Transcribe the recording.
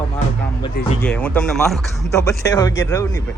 મારું કામ બધી જગ્યાએ. હું તમને મારું કામ તો બતાવ્યા વગર રહું નહીં ભાઈ.